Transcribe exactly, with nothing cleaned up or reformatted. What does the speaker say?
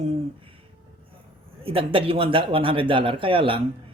Idagdag yung one hundred dollar, kaya lang.